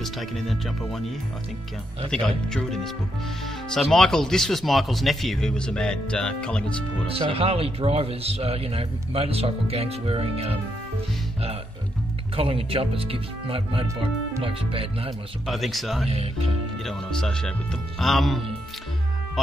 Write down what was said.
Was taken in that jumper one year. I think I drew it in this book. So Michael, this was Michael's nephew who was a mad Collingwood supporter. So Harley drivers, you know, motorcycle gangs wearing Collingwood jumpers gives motorbike blokes a bad name, I suppose. I think so. Yeah, okay. You don't want to associate with them.